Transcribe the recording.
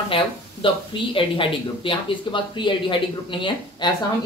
Have the free aldehydic group. तो यहाँ पे इसके पास free aldehydic group नहीं है, ऐसा हम।